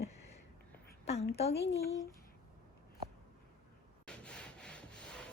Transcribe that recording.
빵떡이니.